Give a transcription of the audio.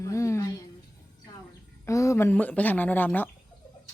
เออ มันมืดไปทางนั้นเนาะดำเนาะ